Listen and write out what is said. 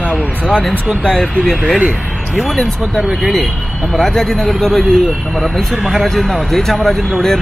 ನಾವು ಸದಾ ನೆನೆಸ್ಕೊತಾ ಇರ್ತೀವಿ ಅಂತ ಹೇಳಿ ನೀವು ನೆನೆಸ್ಕೊತಾ ಇರ್ಬೇಕು ಹೇಳಿ. ನಮ್ಮ ರಾಜಾಜಿನಗರದವರು, ಇದು ನಮ್ಮ ಮೈಸೂರು ಮಹಾರಾಜನ ಜಯಚಾಮರಾಜೇಂದ್ರ ಒಡೆಯರ್.